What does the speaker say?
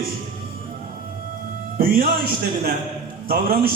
Dünya işlerine davranış.